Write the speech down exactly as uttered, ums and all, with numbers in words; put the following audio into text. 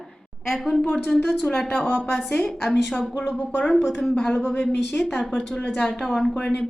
এখন পর্যন্ত চুলাটা অফ আছে। আমি সবগুলো উপকরণ প্রথমে ভালোভাবে মিশিয়ে তারপর চুলার জালটা অন করে নেব।